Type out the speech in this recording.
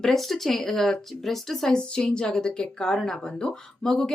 Breast size change ಆಗೋದಕ್ಕೆ ಕಾರಣ ಬಂದು ಮಗುಗೆ.